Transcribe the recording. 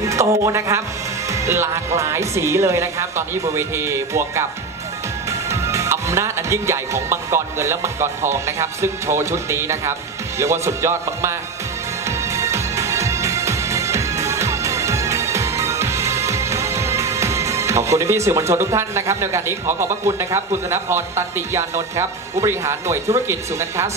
โตนะครับ หลากหลายสีเลยนะครับ ตอนนี้บนเวทีบวกกับ อำนาจอันยิ่งใหญ่ของมังกรเงินและมังกรทองนะครับ ซึ่งโชว์ชุดนี้นะครับเรียกว่าสุดยอดมากๆ ขอบคุณพี่ๆสื่อมวลชนทุกท่านนะครับในโอกาสนี้ขอขอบพระคุณนะครับ คุณธนพรตันติยานนท์ครับผู้บริหารหน่วยธุรกิจศูนย์การค้า